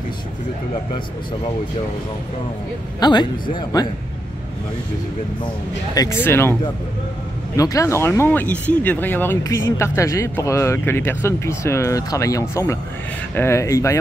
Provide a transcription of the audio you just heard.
Qui circulaient toute la place pour savoir où étaient leurs enfants. Ah ouais. En Isère, ouais. On a eu des événements Excellents. Formidables. Donc là, normalement, ici, il devrait y avoir une cuisine partagée pour que les personnes puissent travailler ensemble. Et il va y